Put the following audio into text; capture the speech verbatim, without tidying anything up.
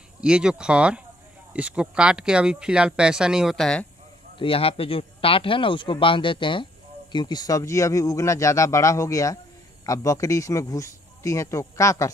ये जो खर, इसको काट के अभी फ़िलहाल पैसा नहीं होता है, तो यहाँ पे जो टाट है ना उसको बांध देते हैं, क्योंकि सब्जी अभी उगना ज़्यादा बड़ा हो गया। अब बकरी इसमें घुसती है तो क्या कर।